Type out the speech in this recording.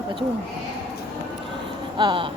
ประชุม